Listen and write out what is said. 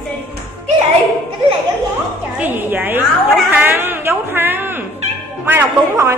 Cái gì? Cái đó là dấu giác trời. Cái gì vậy? Dấu thăng, dấu thăng. Mai đọc đúng rồi.